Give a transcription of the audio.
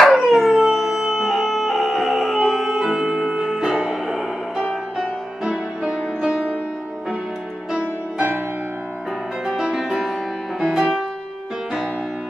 (no speech)